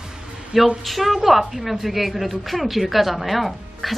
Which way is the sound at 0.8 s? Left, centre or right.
Centre.